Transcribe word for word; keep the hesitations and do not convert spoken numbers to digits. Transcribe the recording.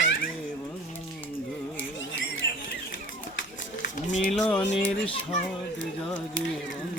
জাগে বন্ধু, মিলনের স্বাদ জাগে।